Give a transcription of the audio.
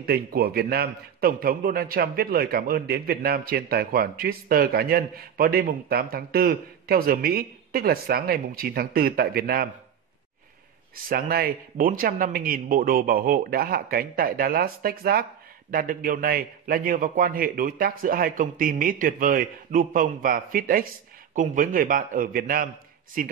Tình của Việt Nam, Tổng thống Donald Trump viết lời cảm ơn đến Việt Nam trên tài khoản Twitter cá nhân vào đêm mùng 8 tháng 4 theo giờ Mỹ, tức là sáng ngày mùng 9 tháng 4 tại Việt Nam. Sáng nay, 450.000 bộ đồ bảo hộ đã hạ cánh tại Dallas, Texas. Đạt được điều này là nhờ vào quan hệ đối tác giữa hai công ty Mỹ tuyệt vời DuPont và FedEx cùng với người bạn ở Việt Nam. Xin.